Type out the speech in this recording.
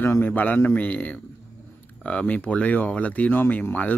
මේ බලන්න මේ පොළොවේ වවලා තියෙනවා මේ මල්.